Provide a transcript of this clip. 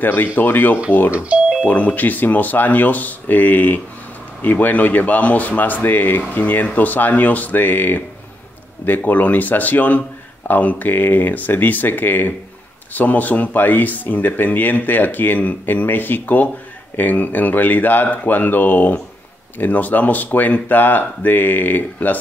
Territorio por muchísimos años, y bueno, llevamos más de 500 años de colonización, aunque se dice que somos un país independiente aquí en México. En realidad, cuando nos damos cuenta de las